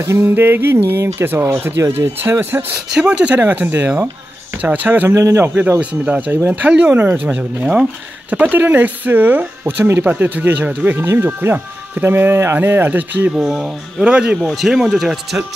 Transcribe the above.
김대기님께서 드디어 이제 세 번째 차량 같은데요. 자, 차가 점점 점점 업그레이드 하고 있습니다. 자, 이번엔 탈리온을 주문하셨네요. 자, 배터리는 X 5000mAh 배터리 두 개이셔가지고 굉장히 힘이 좋고요. 그 다음에 안에 알다시피 뭐 여러가지 뭐 제일 먼저 제가